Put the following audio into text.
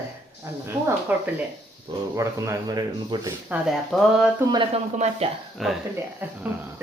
അന്ന് പോവാം, കുഴപ്പമില്ല. ഇപ്പോൾ വടക്കുന്നാഥൻ വരെ ഒന്ന് പോയിട്ടേ. അതെ, അപ്പൊ തുമ്മലൊക്കെ നമുക്ക് മാറ്റാം, കുഴപ്പമില്ല. ആ.